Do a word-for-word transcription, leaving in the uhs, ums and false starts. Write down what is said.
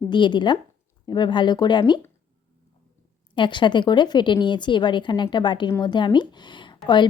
দিয়ে দিলাম। এবার ভালো করে আমি একসাথে করে ফেটে নিয়েছি। এবার এখানে একটা বাটির মধ্যে আমি অয়েল।